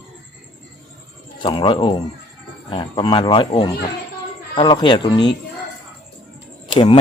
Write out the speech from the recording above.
200 โอห์ม ประมาณ 100 โอห์มครับ ถ้าเราขยับตรงนี้ เข็ม